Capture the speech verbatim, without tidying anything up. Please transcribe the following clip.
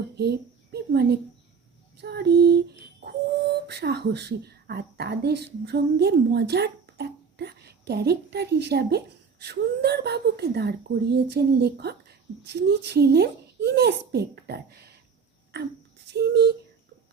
Heavy মানে sorry খুব সাহসী। আর তাদের সঙ্গে মজার একটা ক্যারেক্টার হিসাবে সুন্দরবাবুকে দাঁড় করিয়েছেন লেখক, যিনি ছিলেন ইন্সপেক্টর। যিনি।